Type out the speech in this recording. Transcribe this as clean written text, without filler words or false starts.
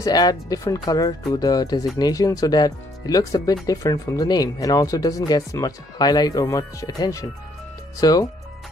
Just add different color to the designation so that it looks a bit different from the name and also doesn't get much highlight or much attention. So